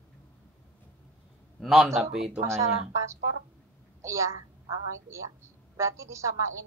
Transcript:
Non tapi hitungannya. Masalah paspor, ya, itu ya. Berarti disamain.